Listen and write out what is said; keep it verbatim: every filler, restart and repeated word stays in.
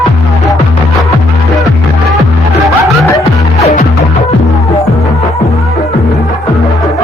(no speech)